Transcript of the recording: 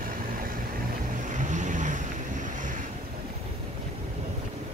(no speech)